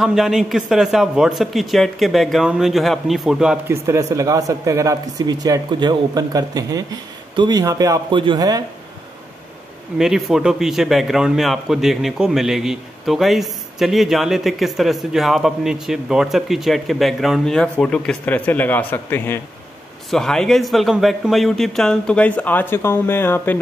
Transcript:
हम जानेंगे किस तरह से आप व्हाट्सएप की चैट के बैकग्राउंड में जो है अपनी फ़ोटो आप किस तरह से लगा सकते हैं। अगर आप किसी भी चैट को जो है ओपन करते हैं तो भी यहाँ पे आपको जो है मेरी फ़ोटो पीछे बैकग्राउंड में आपको देखने को मिलेगी। तो गाइस चलिए जान लेते हैं किस तरह से जो है आप अपने व्हाट्सएप की चैट के बैकग्राउंड में जो है फ़ोटो किस तरह से लगा सकते हैं। So hi guys, welcome back to my YouTube channel. तो गाइस आ चुका हूँ मैं यहाँ पे।